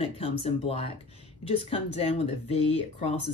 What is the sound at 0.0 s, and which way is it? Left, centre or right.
Speech, centre.